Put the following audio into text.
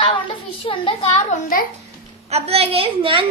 ഉണ്ട്, ഫിഷ് ഉണ്ട്, കാറുണ്ട്. അപ്പൊ guys, ഞാൻ.